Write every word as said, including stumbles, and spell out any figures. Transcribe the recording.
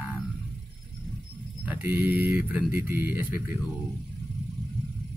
Tadi berhenti di S P B U.